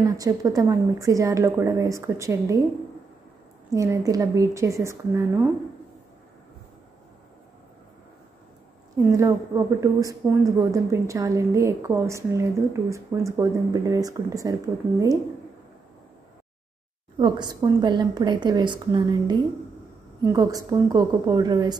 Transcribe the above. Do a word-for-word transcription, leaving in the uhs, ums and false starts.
నచ్చకపోతే మనం మిక్సీ జార్లో కూడా వేసుకోవచ్చండి. నేనైతే ఇలా బీట్ చేసేసుకున్నాను. ఇందులో ఒక టూ స్పూన్స్ గోధుమ పిండి చాలండి, ఎక్కువ అవసరం లేదు. టూ స్పూన్స్ గోధుమ పిండి వేసుకుంటే సరిపోతుంది. ఒక స్పూన్ బెల్లం పొడి అయితే వేసుకున్నానండి. ఇంకొక spoon cocoa powder వేసుకున్నాను.